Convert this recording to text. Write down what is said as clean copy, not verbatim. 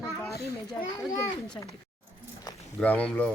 భారీ మెజార్టీతో గెలిపించండి. గ్రామంలో.